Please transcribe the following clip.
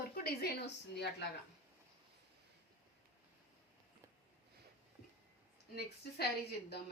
వరకు డిజైన్ వస్తుంది అట్లాగా. నెక్స్ట్ శారీ చేద్దాం.